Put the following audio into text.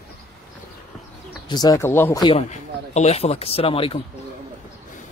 جزاك الله خيرا، الله يحفظك. السلام عليكم.